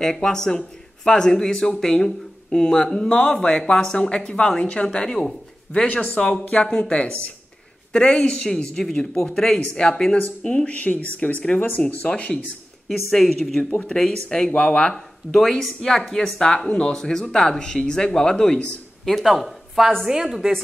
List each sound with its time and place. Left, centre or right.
0.0 s speech: centre
4.8 s speech: centre
6.4 s speech: left
6.7 s speech: centre
12.8 s speech: centre
13.8 s speech: centre
15.0 s speech: centre
19.2 s a woman's voice: centre